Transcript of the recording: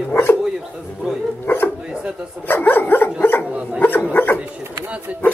Набоїв та зброї. То есть эта собака у нас участвовала на Евро 2012.